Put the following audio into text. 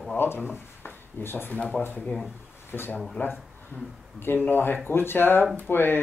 O a otro, ¿no? Y eso al final pues hace que seamos LAZ. Quien nos escucha, pues.